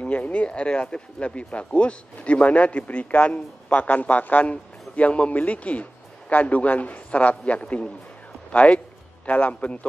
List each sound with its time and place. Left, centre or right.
0.0 s speech: left
7.6 s a man's voice: centre